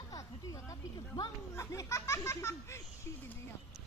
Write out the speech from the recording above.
ད་དུས་ཡ་ད་ཕི་གི་མང་ལ་ནས་ཤི་དེ་ནས་ཡ།